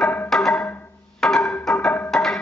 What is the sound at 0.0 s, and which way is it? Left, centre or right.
Music, left.